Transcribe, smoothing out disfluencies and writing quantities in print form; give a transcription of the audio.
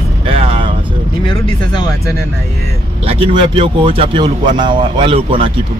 Yeah, Nimerudi sasa, waachane na yeye. Lakini wewe pia uko Ocha pia ulikuwa na wale uko na keep.